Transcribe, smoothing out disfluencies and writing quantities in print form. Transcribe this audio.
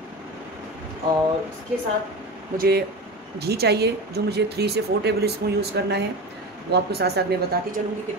और इसके साथ मुझे घी चाहिए जो मुझे 3 से 4 table spoon use करना है, वो आपको साथ साथ मैं बताती चलूँगी।